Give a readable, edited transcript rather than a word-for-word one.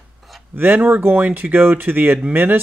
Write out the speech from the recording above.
Then we're going to go to the